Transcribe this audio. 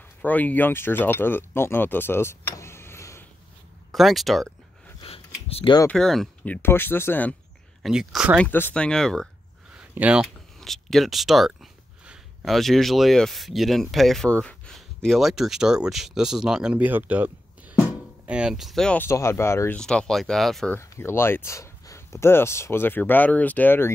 For all you youngsters out there that don't know what this is, Crankstart. Just go up here and you'd push this in and you crank this thing over, you know, just get it to start. That was usually if you didn't pay for the electric start, which this is not going to be hooked up. And they all still had batteries and stuff like that for your lights. But this was if your battery was dead or